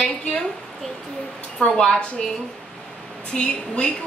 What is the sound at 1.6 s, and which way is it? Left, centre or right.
Speech, left.